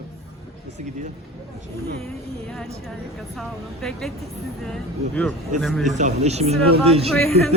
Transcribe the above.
Nasıl gidiyor? İyi, iyi. Her şey harika. Sağ olun. Beklettik sizi. Yok, önemli değil. Estağfurullah, işimiz Kusura olduğu için. bakmayın.